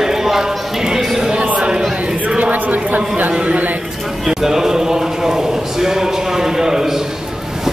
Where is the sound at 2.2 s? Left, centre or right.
Right.